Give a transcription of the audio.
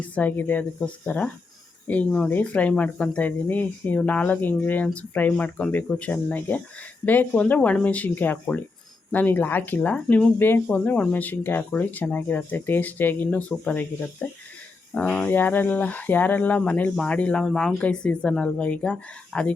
Miss ಆಗಿದೆ, ಅದಕ್ಕೋಸ್ಕರ. ಈಗ ನೋಡಿ, ಫ್ರೈ ಮಾಡ್ಕೊತಾ ಇದ್ದೀನಿ. ಇವು ನಾಲ್ಕು ಇಂಗ್ರೀಡಿಯೆಂಟ್ಸ್ ಫ್ರೈ ಮಾಡ್ಕೊಬೇಕು ಚೆನ್ನಾಗಿ. ಬೇಕು ಅಂದರೆ ಒಣಮೆಣ್ಸಿನ್ಕಾಯಿ ಹಾಕ್ಕೊಳ್ಳಿ, ನಾನಿಲ್ಲಿ ಹಾಕಿಲ್ಲ. ನಿಮಗೆ ಬೇಕು ಅಂದರೆ ಒಣಮೆಣ್ಸಿನ್ಕಾಯಿ ಹಾಕ್ಕೊಳ್ಳಿ, ಚೆನ್ನಾಗಿರುತ್ತೆ, ಟೇಸ್ಟಿಯಾಗಿ ಇನ್ನೂ ಸೂಪರಾಗಿರುತ್ತೆ. ಯಾರೆಲ್ಲ ಯಾರೆಲ್ಲ ಮನೇಲಿ ಮಾಡಿಲ್ಲ, ಮಾವಿನಕಾಯಿ ಸೀಸನ್ ಅಲ್ವ ಈಗ, ಅದಕ್ಕೆ.